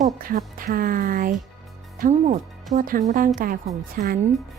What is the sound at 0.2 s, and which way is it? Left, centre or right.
A woman's voice, right.